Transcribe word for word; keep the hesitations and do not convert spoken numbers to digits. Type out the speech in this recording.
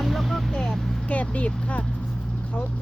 แล้วก็แกบแกบดิบค่ะ เขา